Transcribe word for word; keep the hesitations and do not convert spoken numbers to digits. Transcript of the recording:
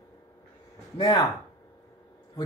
Now,